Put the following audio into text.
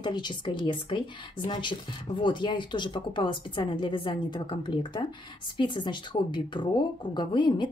Металлической леской. Значит, вот, я их тоже покупала специально для вязания этого комплекта. Спицы, значит, Hobby Pro, круговые,